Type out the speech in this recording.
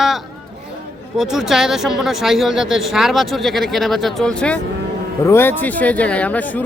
প্রচুর চাহিদা সম্পন্ন শাহিওয়াল জাতের ষাঁড় বাছুর যেখানে কেনাবেচা চলছে রয়েছে সেই জায়গায় আমরা শুরু।